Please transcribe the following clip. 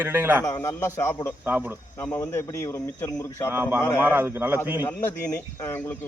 இல்லைங்களா? நல்லா சாப்பிடும். சாப்பிடும். நம்ம வந்து எப்படி ஒரு மிச்சர் முறுக்கு சாப்பிடுற அந்த மாதிரி அதுக்கு நல்ல தீனி. நல்ல தீனி. உங்களுக்கு.